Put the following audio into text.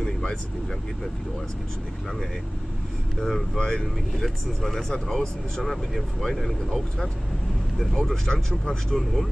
Ich weiß nicht, wie lange geht das Video? Oh, das geht schon echt lange, ey. Weil mich letztens Vanessa draußen gestanden hat mit ihrem Freund, eine geraucht hat. Das Auto stand schon ein paar Stunden rum.